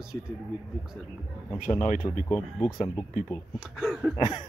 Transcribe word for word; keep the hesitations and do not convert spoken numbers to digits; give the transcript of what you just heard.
Associated with books and book. I'm sure now it will become books and book people.